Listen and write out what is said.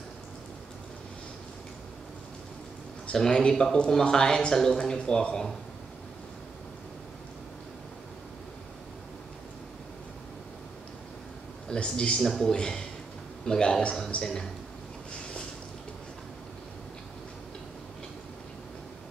Sa mga hindi pa po kumakain, saluhan niyo po ako. Alas 10 na po eh. Mag-alas 11 na.